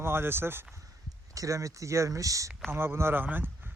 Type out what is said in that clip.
Maalesef kiremitli gelmiş ama buna rağmen.